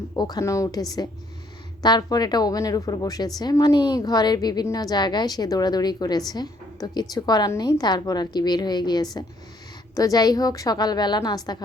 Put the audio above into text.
ওখানেও উঠেছে। তারপর এটা ওভেনের উপর বসেছে, মানে ঘরের বিভিন্ন জায়গায় সে দৌড়াদৌড়ি করেছে। তো কিচ্ছু করার নেই, তারপর আর কি বের হয়ে গিয়েছে। তো যাই হোক, সকালবেলা নাস্তা।